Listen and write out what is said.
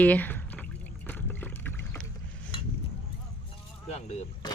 เครื่องดื่ม